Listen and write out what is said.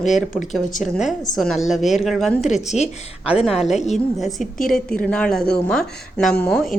வேர் பிடிக்க வச்சுருந்தேன். ஸோ நல்ல வேர்கள் வந்துருச்சு. அதனால் இந்த சித்திரை திருநாள் அதுவுமா நம்ம.